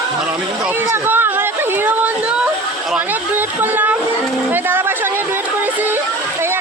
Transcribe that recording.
আর আমি কিন্তু অফিসে। এই দেখো আমার একটা হিরো বন্ধু, অনেক ডুয়েট করলাম, এই দাদাভাইয়ের সঙ্গে ডুয়েট করেছি। এই।